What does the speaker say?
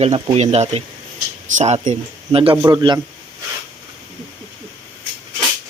Na po yan dati sa atin. Nag-abroad lang.